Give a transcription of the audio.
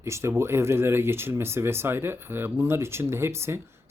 İşte bu evrelere geçilmesi vesaire, bunlar için de hepsi.